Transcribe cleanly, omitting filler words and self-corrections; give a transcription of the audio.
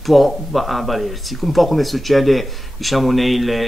può avvalersi, un po' come succede, diciamo, nel